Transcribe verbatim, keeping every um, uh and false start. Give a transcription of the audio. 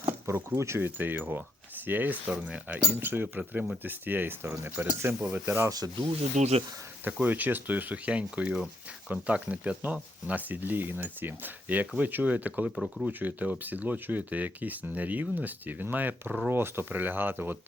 Прокручуєте його з цієї сторони, а іншою притримуєте з тієї сторони. Перед цим повитиравши дуже-дуже такою чистою, сухенькою контактне п'ятно на сідлі і на цім. І як ви чуєте, коли прокручуєте об сідло, чуєте якісь нерівності, він має просто прилягати от.